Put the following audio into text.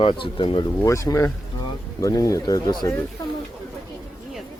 15.08. Да ні, ні, це я для себе.